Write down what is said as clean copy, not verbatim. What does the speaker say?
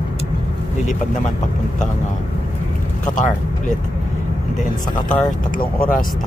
Lilipad naman papuntang Qatar ulit. And then sa Qatar, 3 oras.